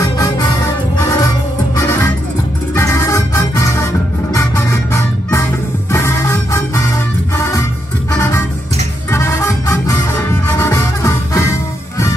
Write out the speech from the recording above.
(no speech)